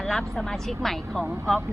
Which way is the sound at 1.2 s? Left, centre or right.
Right.